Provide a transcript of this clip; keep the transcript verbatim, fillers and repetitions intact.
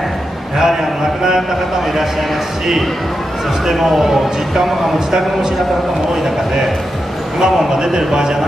やはりあの亡くなられた方もいらっしゃいますし、そしてもう実家もあの自宅も失った方も多い中で、くまモンが出てる場合じゃない。